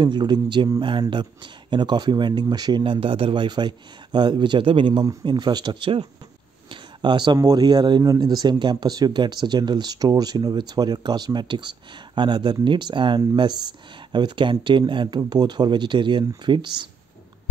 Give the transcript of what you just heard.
Including gym and coffee vending machine and the other Wi-Fi, which are the minimum infrastructure. Some more here in the same campus you get the general stores, with for your cosmetics and other needs, and mess with canteen and both for vegetarian feeds.